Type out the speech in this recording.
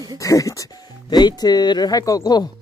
데이트를 할 거고.